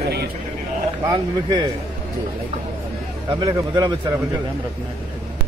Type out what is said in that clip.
மாண்புமிகு தமிழக முதலமைச்சர் அவர்கள்.